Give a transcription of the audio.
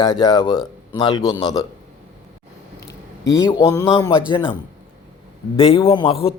രാജാവ് നൽകുന്നത്. ഈ ഒന്നാം വചനം ദൈവമഹത്വ.